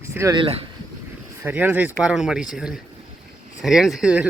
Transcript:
சிறுவழியில் சரியான சைஸ் பாறை ஒன்று மாட்டிக்கிச்சு. சரியான சைஸ்.